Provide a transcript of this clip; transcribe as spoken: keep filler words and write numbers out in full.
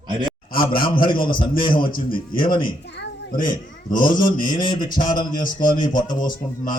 అయితే ఆ బ్రాహ్మడికి ఒక సందేహం వచ్చింది. ఏమని? ఒరే, రోజు నేనే భిక్షాటన చేసుకొని పొట్ట పోసుకుంటున్నాను.